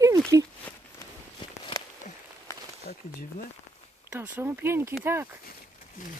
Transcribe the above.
Pieńki. Takie dziwne. To są pieńki, tak.